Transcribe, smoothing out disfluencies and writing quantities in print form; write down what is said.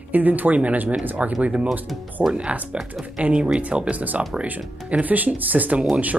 Inventory management is arguably the most important aspect of any retail business operation. An efficient system will ensure